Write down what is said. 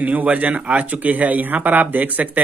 New version आ चुकी है। यहाँ पर आप देख सकते